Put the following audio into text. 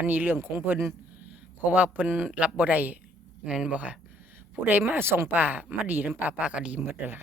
อันนี้เรื่องของเพิ่น เพราะว่าเพิ่นรับบ่ได้แม่นบ่ค่ะ ผู้ใดมาส่องป้ามาดีนำป้าป้าก็ดีหมดนั่นล่ะ